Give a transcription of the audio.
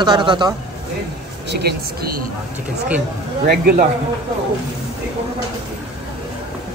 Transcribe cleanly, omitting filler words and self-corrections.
Ito, ano to? Chicken skin. Chicken skin. Regular.